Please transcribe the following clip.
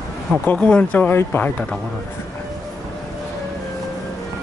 国分町が一歩入ったところです。